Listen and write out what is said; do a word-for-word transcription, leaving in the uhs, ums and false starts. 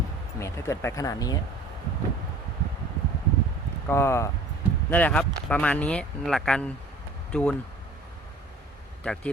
แหมถ้าเกิดไปขนาดนี้ ก็นั่นแหละครับ ประมาณนี้หลักการจูน จากที่